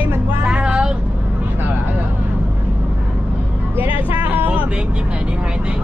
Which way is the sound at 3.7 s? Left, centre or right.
Right.